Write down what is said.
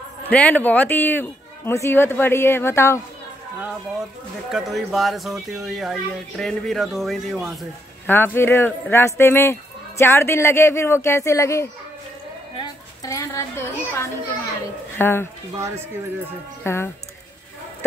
Friend बहुत ही मुसीबत पड़ी है, बताओ। हाँ, बहुत दिक्कत हुई, बारिश होती हुई आई है, ट्रेन भी रद्द हो गई थी वहाँ से। हाँ, फिर रास्ते में 4 दिन लगे, फिर वो कैसे लगे? ट्रेन रद्द हो गई पानी के मारे। हाँ, बारिश की वजह से। हाँ।